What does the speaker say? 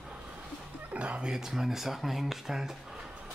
Da habe ich jetzt meine Sachen hingestellt.